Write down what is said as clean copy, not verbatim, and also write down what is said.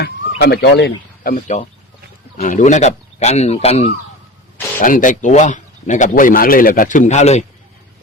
เข้ามาจอเลยนะเข้ามาจอ ดูนะครับการแตกตัวนะครับไวมากเลยแล้วก็ซึมเข้าเลย